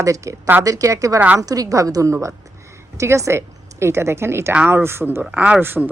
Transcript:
তাদেরকে একেবারে আন্তরিকভাবে ধন্যবাদ, ঠিক আছে? এইটা দেখেন, এটা আরও সুন্দর, আরও সুন্দর।